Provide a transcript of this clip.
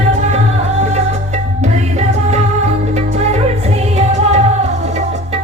பைரவா அருள் செய்யவா.